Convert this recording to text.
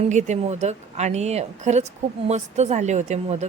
घेते मोदक आणि खरंच खूप मस्त झाले होते मोदक.